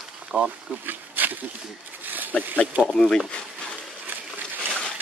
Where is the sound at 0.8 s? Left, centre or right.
Right.